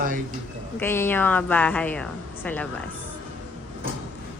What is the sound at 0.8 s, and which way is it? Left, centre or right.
A woman's voice, centre.